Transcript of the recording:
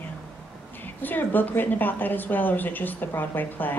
Was there a book written about that as well, or is it just the Broadway play?